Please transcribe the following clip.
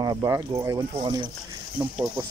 Mga bago. Ewan ko ano yung anong purpose.